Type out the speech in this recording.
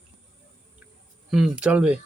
হুম, চলবে।